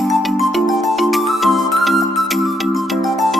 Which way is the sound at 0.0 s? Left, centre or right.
Centre.